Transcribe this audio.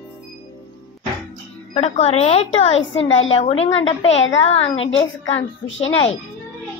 ഇവിടെ കുറേ ടോയ്സ് ഉണ്ട്. എല്ലാം കൂടിയും കണ്ടപ്പോ ഏതാ വാങ്ങേണ്ടത് കൺഫ്യൂഷനായി.